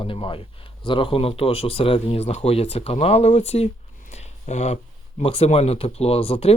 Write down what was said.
Немає. За рахунок того, що всередині знаходяться канали оці, максимально тепло затримується.